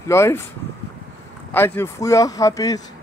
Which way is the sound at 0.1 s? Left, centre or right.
Centre.